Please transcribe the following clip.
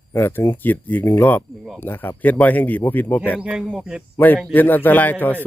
ถึงฉีดอีกหนึ่งรอบ หนึ่งรอบ นะครับ เฮ็ดบ่อยแฮ่งดี บ่ผิดบ่แปลก แฮงบ่ผิด ไม่เป็นอันตรายต่อ